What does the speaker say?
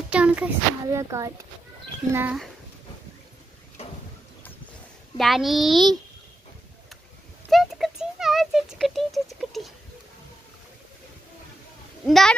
കാറ്റാണ് guys, നല്ല കാറ്റ്. എന്നാ ഡാനി, ചേച്ചിക്കുട്ടി, ചേച്ചിക്കുട്ടി, ചേച്ചിക്കുട്ടി, എന്താണ്?